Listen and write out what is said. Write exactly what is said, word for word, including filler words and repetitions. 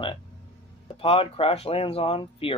The pod crash lands on Fear.